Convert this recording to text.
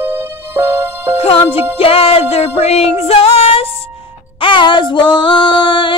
Come together brings us as one.